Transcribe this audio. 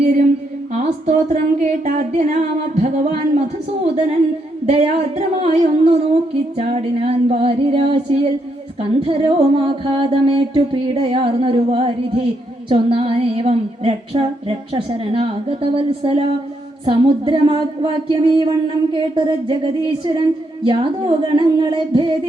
ആ സ്തോത്രം കേട്ടാദ്യനാമ ഭഗവാൻ മധുസൂദനൻ ദയാദ്രമായൊന്നു നോക്കിച്ചാടിനാൻ വാരിരാശിയിൽ. സ്കന്ധരോമാഘാതമേറ്റു പീഡയാർന്നൊരു വാരിധി ചൊന്നാനേവം രക്ഷ രക്ഷ ശരണാഗതവത്സല. സമുദ്രവാക്യമീ വണ്ണം കേട്ടൊരു ജഗദീശ്വരൻ യാതോ ഗണങ്ങളെ ഭേദി.